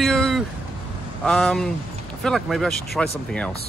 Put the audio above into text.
I feel like maybe I should try something else.